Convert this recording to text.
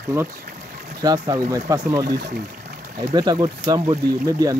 Could not trust her with my personal issues. I better go to somebody, maybe a